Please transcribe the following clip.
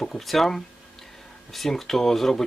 Покупцям, всім, хто зробить.